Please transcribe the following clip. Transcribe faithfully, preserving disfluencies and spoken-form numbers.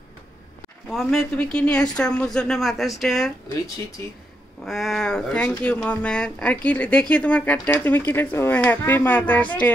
Mohammed, তুমি কি নিয়ে আসছো আম্মুর জন্য Mother's Day? Lychee tea. Wow, thank you Mohammed. আর কি দেখি তোমার কার্ডটা, তুমি কি লিখছো? Happy Mother's Day.